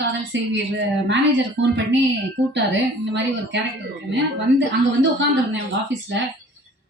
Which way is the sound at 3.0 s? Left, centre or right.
Right.